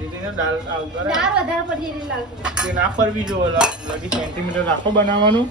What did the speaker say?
દાળ વધારે પડી જાય લાલ. તે ના પરવી જો, લગી સેન્ટીમીટર રાખો બનાવવાનું.